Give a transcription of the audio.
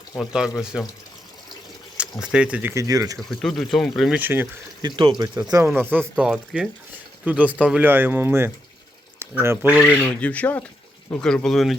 Отак ось. Остається тільки дірочка. Хоч тут у цьому приміщенні і топиться. Це у нас остатки. Тут оставляємо ми половину дівчат. Ну, кажу, половину.